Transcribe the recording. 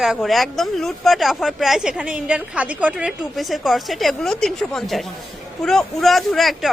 করে একদম লুটপাট অফার প্রাইস। এখানে ইন্ডিয়ান খাদি কটনের 2 পিসের কটসেট, এগুলো 350। পুরো উড়াধুরা একটা।